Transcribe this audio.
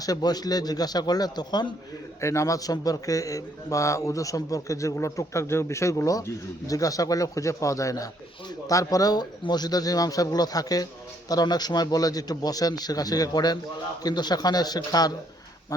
সে বসলে জিজ্ঞাসা করলে তখন এই নামাজ সম্পর্কে বা উজু সম্পর্কে যেগুলো টুকটাক যে বিষয়গুলো জিজ্ঞাসা করলে খুঁজে পাওয়া যায় না। তারপরেও মসজিদের যে ইমাম সাহেবগুলো থাকে তারা অনেক সময় বলে যে একটু বসেন, শেখাশেখি করেন, কিন্তু সেখানে শেখার।